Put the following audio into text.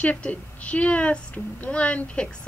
Shift it just one pixel.